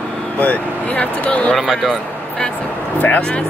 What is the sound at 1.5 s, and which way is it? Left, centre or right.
Speech, centre.